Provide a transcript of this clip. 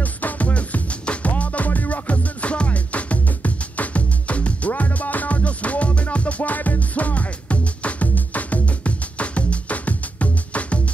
Stompers, all the body rockers inside. Right about now, just warming up the vibe inside.